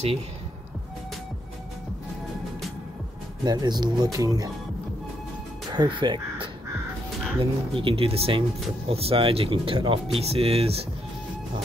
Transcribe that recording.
See? That is looking perfect. Then you can do the same for both sides. You can cut off pieces.